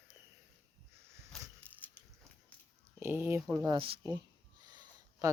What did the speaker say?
এই হলো আজকে।